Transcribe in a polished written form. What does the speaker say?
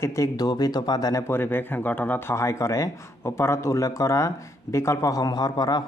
প্ৰাকৃতিক দুবিধ উপাদানে পৰিৱেশ গঠনত সহায় কৰে। ওপৰত উল্লেখ কৰা বিকল্পসমূহৰ পৰা।